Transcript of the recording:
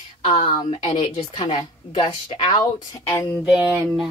And it just kind of gushed out. And then